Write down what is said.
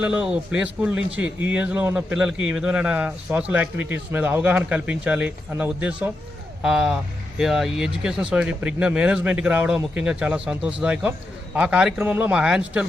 పిల్లలు play school నుంచి ఈ ఏజ్లో ఉన్న పిల్లలకి ఈ విధమైన సోషల్ యాక్టివిటీస్ మీద అవగాహన కల్పించాలి అన్న ఉద్దేశం ఈ ఎడ్యుకేషన్ సొసైటీ ప్రజ్ఞ మేనేజ్మెంట్కి రావడం ముఖ్యంగా చాలా సంతోషదాయకం. ఆ కార్యక్రమంలో మా హ్యాండ్స్టెల్.